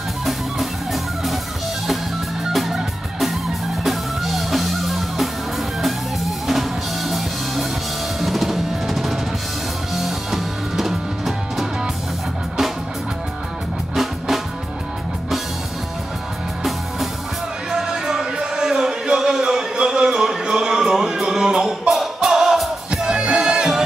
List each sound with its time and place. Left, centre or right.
0.2 s music: centre
2.5 s music: centre
6.4 s music: centre
8.2 s drum: centre
9.9 s music: centre
13.9 s music: centre
17.6 s music: centre
21.9 s music: centre